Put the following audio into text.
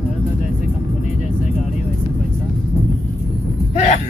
अरे तो जैसे कंपनी जैसे गाड़ी वैसे पैसा।